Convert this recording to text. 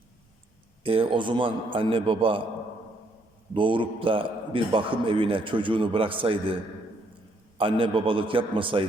O zaman anne baba doğurup da bir bakım evine çocuğunu bıraksaydı, anne babalık yapmasaydı,